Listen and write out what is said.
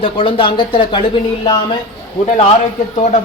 இந்த குழந்தை அங்கத்துல கழுவினி இல்லாம உடல் ஆரோக்கியத்தோட.